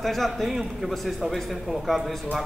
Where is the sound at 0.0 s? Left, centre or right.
Centre.